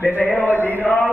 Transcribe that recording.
Đến thế thôi, tí nữa.